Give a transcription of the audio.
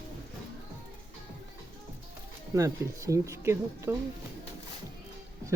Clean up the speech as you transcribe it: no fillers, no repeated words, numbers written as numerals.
На апельсинчики готові.